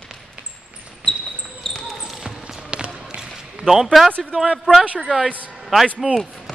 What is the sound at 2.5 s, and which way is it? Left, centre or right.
Basketball bounce, right.